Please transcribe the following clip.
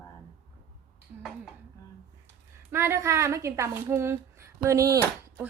มาเด้อค่ะ มากินตำบักหุ่งมื้อนี้โอ้ย